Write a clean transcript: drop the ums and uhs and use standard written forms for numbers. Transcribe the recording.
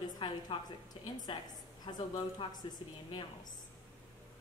It is highly toxic to insects, has a low toxicity in mammals.